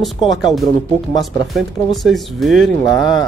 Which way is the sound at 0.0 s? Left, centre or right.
Centre.